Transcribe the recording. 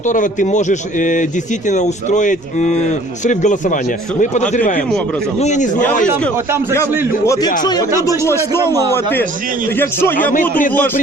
Которого ты можешь действительно устроить срыв голосования. Мы подозреваем. Каким образом? Ну, я не знаю. Отам зайшли люди. От якщо я буду Отам зайшла влаштовувати, якщо я А мы буду.